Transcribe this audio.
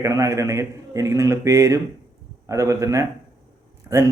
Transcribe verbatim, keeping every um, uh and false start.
കേൾക്കണമെന്ന് ആഗ്രഹമുണ്ടെങ്കിൽ എനിക്ക് നിങ്ങളുടെ പേരും അതേപോലെ തന്നെ.